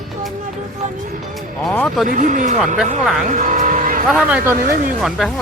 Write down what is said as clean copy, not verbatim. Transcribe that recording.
คนมาดูตัวนี้ อ๋อ ตัวนี้ที่มีหงอนไปข้างหลัง แล้วทำไมตัวนี้ไม่มีหงอนไปข้าง